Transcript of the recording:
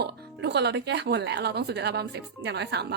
ทุกคนเราได้แก้บนแล้ว เราต้องซื้ออัลบั้มเซฟอย่างน้อย3